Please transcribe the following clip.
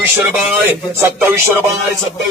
2700 रुपये, 2700 रुपये, 27.